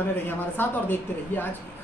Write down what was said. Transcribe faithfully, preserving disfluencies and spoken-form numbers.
बने रहिए हमारे साथ और देखते रहिए आज की।